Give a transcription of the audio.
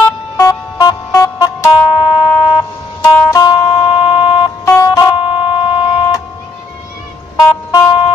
(no speech)